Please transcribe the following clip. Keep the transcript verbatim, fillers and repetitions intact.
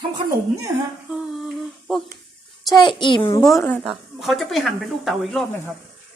ทำขนมเนี่ยฮะ พวกแช่อิ่มพวกอะไรต่อ เขาจะไปหั่นเป็นลูกเต๋าอีกรอบหนึ่งครับ